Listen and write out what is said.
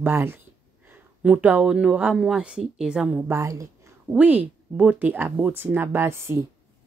Mobali moto ahonora mwasi eza mobali. Oui, bote aboti na basi.